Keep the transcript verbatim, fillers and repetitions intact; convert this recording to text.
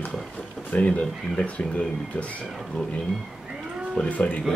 Then in the index finger, you just go in forty-five degrees.